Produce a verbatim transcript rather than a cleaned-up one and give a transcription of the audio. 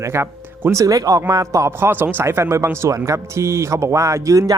นะครับขุนศึกเล็กออกมาตอบข้อสงสัยแฟนมวยบางส่วนครับที่เขาบอกว่ายืนยัน